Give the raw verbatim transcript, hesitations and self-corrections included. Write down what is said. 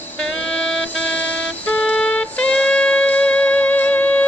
(no speech)